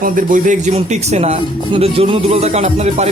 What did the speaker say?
আপনাদের বৈবাহিক জীবন টিকছে না, আপনাদের যৌন দুর্বলতার কারণে আপনাদের।